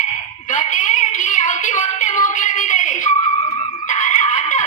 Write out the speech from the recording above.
ઘટે એટલી આવતી વખતે મોકલાવી દઈશ. તારા આ તો.